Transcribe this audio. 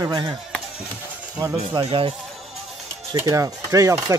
Right here. What it looks like, guys. Check it out. Straight up.